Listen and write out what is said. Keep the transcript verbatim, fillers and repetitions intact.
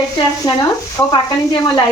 చేస్తున్నాను. ఓ పక్క నుంచి ఏమో.